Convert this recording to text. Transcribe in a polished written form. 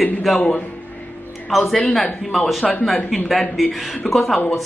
A bigger one. I was yelling at him, I was shouting at him that day because I was